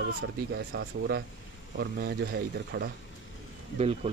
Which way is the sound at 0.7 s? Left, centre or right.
Right.